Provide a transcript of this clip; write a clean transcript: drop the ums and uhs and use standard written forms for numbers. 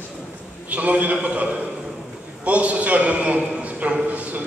Шановні депутати, по соціальному.